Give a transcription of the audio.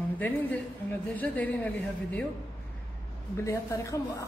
أنا déjà دايرين عليها فيديو بلي هاد الطريقة.